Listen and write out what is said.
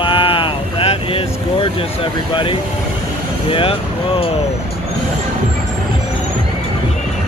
Wow, that is gorgeous, everybody. Yeah, whoa.